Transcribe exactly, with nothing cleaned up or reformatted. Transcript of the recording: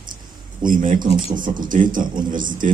U ime Ekonomskog fakulteta Univerziteta.